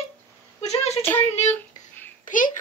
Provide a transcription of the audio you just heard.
Would you like to try a new pink?